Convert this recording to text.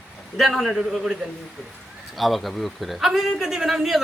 দেন ওখানে ওটি দেন বিয়োগ করে। আবার বিয়োগ করে। আপনি দিবেন, আমি নিয়ে।